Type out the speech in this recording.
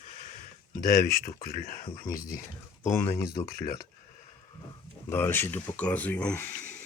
9 штук в гнізді. Повне гніздо крилят. Далі йду, показую вам.